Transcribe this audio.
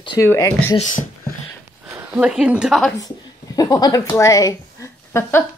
Two anxious looking dogs who want to play.